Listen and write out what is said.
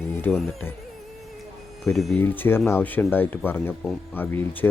നീര് വന്നിട്ടേ. ഇപ്പോൾ ഒരു വീൽ ചെയറിന് ആവശ്യമുണ്ടായിട്ട് പറഞ്ഞപ്പം ആ വീൽ ചെയർ.